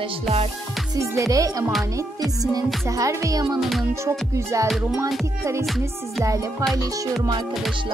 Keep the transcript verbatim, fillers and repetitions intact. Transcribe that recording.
Arkadaşlar, sizlere Emanet dizisinin Seher ve Yaman'ın çok güzel romantik karesini sizlerle paylaşıyorum arkadaşlar.